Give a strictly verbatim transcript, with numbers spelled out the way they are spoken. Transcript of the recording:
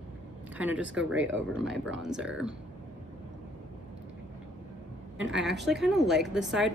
Kind of just go right over my bronzer. And I actually kind of like the side.